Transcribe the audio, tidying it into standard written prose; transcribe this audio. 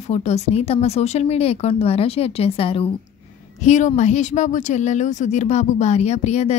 ఫొటోస్ని తమ social media account ద్వారా షేర్ చేశారు. హీరో మహేష్ బాబు చెల్లెలు సుధీర్ బాబు భార్య ప్రియదర్శి.